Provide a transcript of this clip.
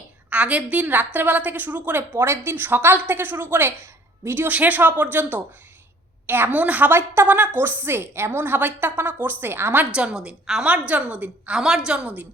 আগের দিন রাত্রেবেলা থেকে শুরু করে পরের দিন সকাল থেকে শুরু করে ভিডিও শেষ হওয়া পর্যন্ত এমন হাবাইত্তাপানা করছে, এমন হাবাইত্তাপানা করছে, আমার জন্মদিন, আমার জন্মদিন, আমার জন্মদিন।